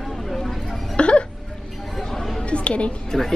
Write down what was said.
Just kidding. Can I